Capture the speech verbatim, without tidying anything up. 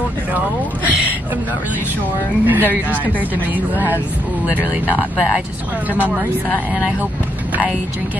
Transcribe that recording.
No, I'm not really sure. No, you're just compared to me who has literally not. But I just ordered a mimosa and I hope I drink it.